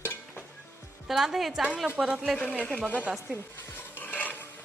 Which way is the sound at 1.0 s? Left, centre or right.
Centre.